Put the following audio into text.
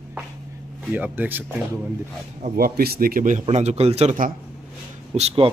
ये आप देख सकते हैं जो मैंने दिखाया था। अब वापस देखिए भाई, अपना जो कल्चर था उसको।